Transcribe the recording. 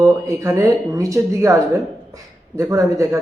এখানে নিচের দিকে আসবেন, দেখুন আমি দেখা।